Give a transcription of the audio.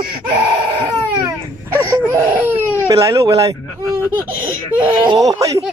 เป็นไรลูกเป็นไร โอ้ย